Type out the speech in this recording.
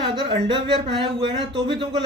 अगर अंडरवियर पहने हुए है ना तो भी तुमको।